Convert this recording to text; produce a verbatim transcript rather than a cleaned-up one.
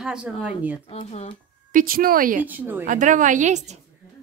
Газового нет. Ага. Печное. Печное. А дрова есть?